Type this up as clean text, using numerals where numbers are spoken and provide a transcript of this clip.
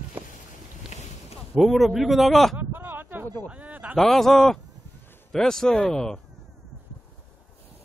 몸으로 밀고 나가. 저거. 나가서 됐어.